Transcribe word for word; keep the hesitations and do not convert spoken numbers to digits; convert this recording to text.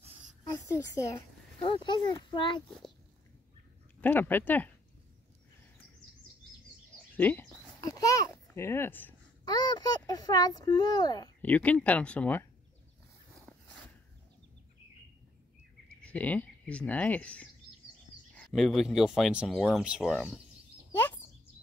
I see, sir. I want to pet the froggy. Pet him right there. See? A pet. Yes. I want to pet the frogs more. You can pet him some more. See? He's nice. Maybe we can go find some worms for him. Yes.